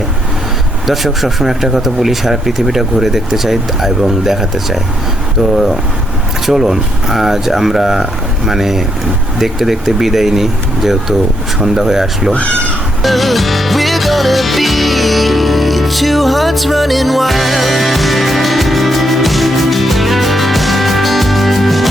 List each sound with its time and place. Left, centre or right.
0.9 s speech: centre
13.0 s music: centre